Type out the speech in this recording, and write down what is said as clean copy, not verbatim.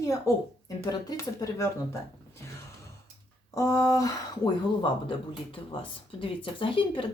О, імператриця перевернута. Ой, голова буде боліти у вас. Подивіться, взагалі імператриця.